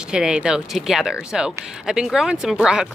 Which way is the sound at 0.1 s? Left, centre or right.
Right.